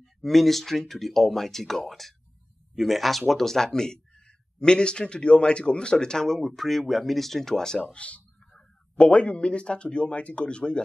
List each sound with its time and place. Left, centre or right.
0.0 s speech: centre
7.8 s speech: left